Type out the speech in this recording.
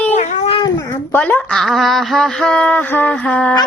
বলো আহা হা হা হা।